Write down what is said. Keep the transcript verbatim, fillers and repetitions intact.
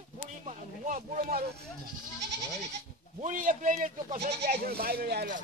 बुढी म बुढो मऱ्यो, बुढी एक्लैले त्यो कसरी ल्याएछ बाहिर ल्याएर।